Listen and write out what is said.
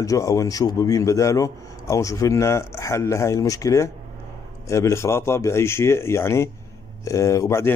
أو نشوف بوبين بداله، أو نشوف لنا حل لهاي المشكلة بالخراطة بأي شيء يعني. وبعدين.